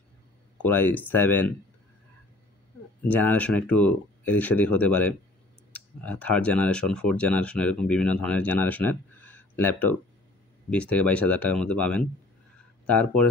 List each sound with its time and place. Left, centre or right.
0.6 s speech: centre
3.1 s speech: centre